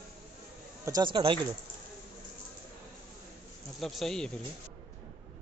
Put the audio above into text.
50 का 2.5 किलो, मतलब सही है फिर भी।